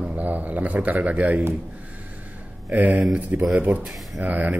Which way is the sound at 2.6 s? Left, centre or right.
Right.